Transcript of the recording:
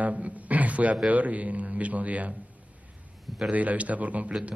Fui a peor y en el mismo día perdí la vista por completo.